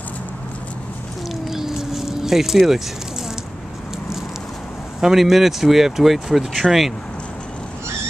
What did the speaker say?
Hey, Felix. How many minutes do we have to wait for the train?